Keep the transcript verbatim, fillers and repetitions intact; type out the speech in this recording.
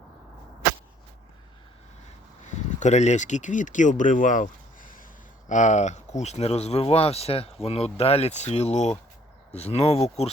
Королевські квітки обривав, а куст не розвивався, воно далі цвіло. Знову курс.